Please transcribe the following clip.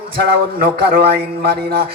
ছাড়া অন্য কারো আইন মানি না।